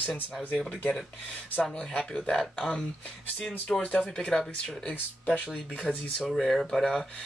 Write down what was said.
Since, and I was able to get it, so I'm really happy with that. If you see it in stores, definitely pick it up, especially because he's so rare. But